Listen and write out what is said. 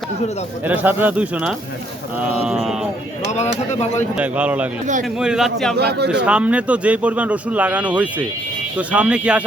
এটা 7200 না? যাক, ভালো লাগলো। মরে যাচ্ছি আমরা। তো সামনে তো যেই পরিমাণ রসুন লাগানো হয়েছে, তো সামনে কি আশা?